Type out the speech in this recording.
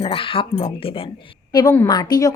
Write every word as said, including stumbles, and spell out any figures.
আপনারা half mug দেবেন এবং মাটি যখন।